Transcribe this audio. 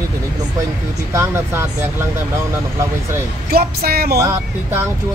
ធានីភ្នំពេញគឺទីតាំងនៅផ្សារត្រពាំងខ្លាំងតែម្ដងនៅក្នុងផ្លូវវេងស្រេង ជាប់ផ្សារហ្មង បាទទីតាំងជួល។